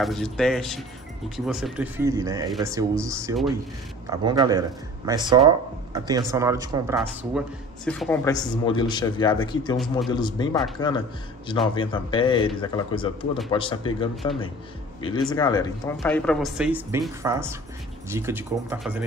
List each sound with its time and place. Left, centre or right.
0.0 s a man's voice: centre